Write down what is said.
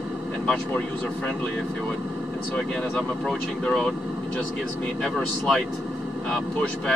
and much more user-friendly, if you would. And so again, as I'm approaching the road, it just gives me ever slight pushback.